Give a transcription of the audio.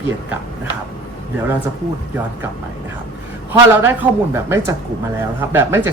เปลี่ยนกลับนะครับ เดี๋ยวเราจะพูดย้อนกลับไปนะครับ พอเราได้ข้อมูลแบบไม่จัดกลุ่มมาแล้วนะครับ แบบไม่จัด